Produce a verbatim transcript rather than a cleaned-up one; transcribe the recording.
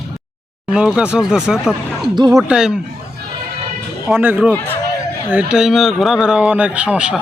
নৌকা চলতেছে। তো দুপুর টাইম অনেক রোদ, এই টাইমে ঘোরাফেরাও অনেক সমস্যা।